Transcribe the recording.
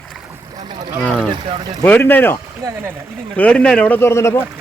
ആ, പേടിണ്ടായിനോ? പേടിണ്ടായിനോ ഇവിടെ തുറന്നിട്ടപ്പോ?